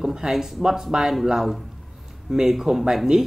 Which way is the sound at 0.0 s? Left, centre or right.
Centre.